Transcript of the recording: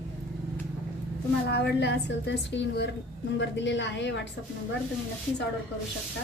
तुम्हाला आवडलं असेल तर स्क्रीनवर नंबर दिलेला आहे, व्हॉट्सअप नंबर, तुम्ही नक्कीच ऑर्डर करू शकता.